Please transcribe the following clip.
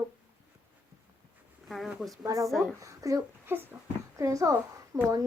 말하고 싶었어요. 말하고 그리고 했어. 그래서 뭐.